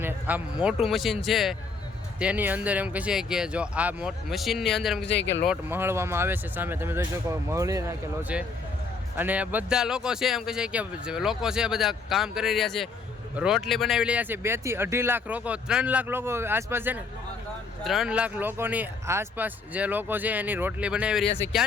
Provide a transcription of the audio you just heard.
અને આ મોટું મશીન છે, તેની અંદર એમ કહે છે કે જો આ મશીનની અંદર એમ કહે છે કે લોટ મહળવામાં આવે છે. સામે તમે જોઈ શકો, મહળી નાખેલો છે અને બધા લોકો છે, એમ કહે છે કે લોકો છે બધા કામ કરી રહ્યા છે, રોટલી બનાવી રહ્યા છે. 2થી 2.5 લાખ લોકો, 3 લાખ લોકો આસપાસ છે ને, 3 લાખ લોકોની આસપાસ જે લોકો છે એની રોટલી બનાવી રહ્યા છે. ક્યાં?